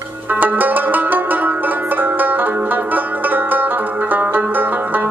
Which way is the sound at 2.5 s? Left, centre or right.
Right.